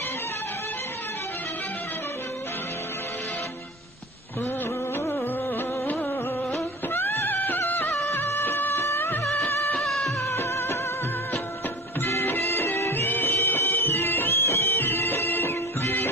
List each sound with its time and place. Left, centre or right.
6.9 s music: left
8.1 s music of bollywood: left
9.8 s music: centre
10.3 s music: left
12.0 s music: left